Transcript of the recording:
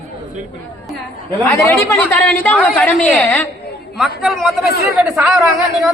அதை ரெடி பண்ணி தர வேண்டியதான் உங்க கடமையே. மக்கள் மொத்தமே சீர்கட்டு சாகுறாங்க. நீங்க.